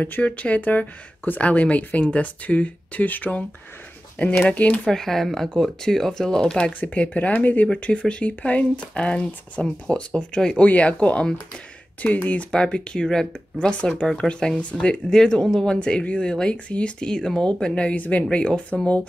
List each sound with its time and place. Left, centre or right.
0.0 s speech: left
4.8 s speech: centre
6.8 s speech: left